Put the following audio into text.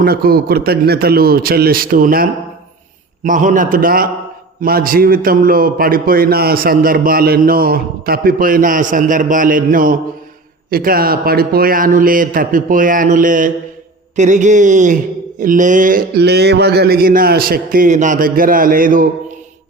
కృతజ్ఞతలు చెల్లిస్తున్నాం. మహోన్నతుడా, మా జీవితంలో పడిపోయిన సందర్భాలెన్నో, తప్పిపోయిన సందర్భాలెన్నో, ఇక పడిపోయానులే, తప్పిపోయానులే, తిరిగి లేవగలిగిన శక్తి నా దగ్గర లేదు.